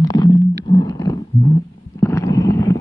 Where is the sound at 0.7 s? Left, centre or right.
Centre.